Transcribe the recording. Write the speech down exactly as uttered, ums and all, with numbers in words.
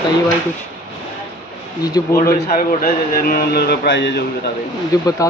बताइए भाई कुछ, ये जो बोर्ड लगे बोर्ड सारे बोर्ड है, जनरल प्राइस है जो भी बता दे। जो बता।